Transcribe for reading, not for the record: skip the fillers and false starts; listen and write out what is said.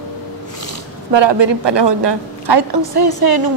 Marami rin panahon na kahit ang saya-saya nung